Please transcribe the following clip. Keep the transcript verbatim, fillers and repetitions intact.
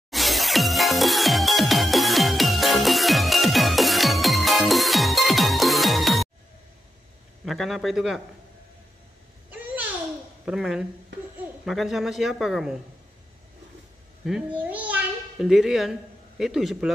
Makan apa itu, Kak? Permen. Permen. Makan sama siapa kamu? Hmm? Sendirian. Sendirian? Itu sebelah.